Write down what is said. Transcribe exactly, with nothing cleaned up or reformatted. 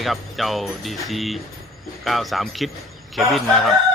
ครับเจ้า ดี ซี เก้าสิบสาม Kit Cabin นะครับ